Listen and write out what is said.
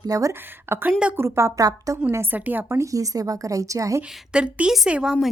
आपल्यावर अखंड कृपा प्राप्त होण्यासाठी आपण ही सेवा करायची आहे. तर ती सेवा.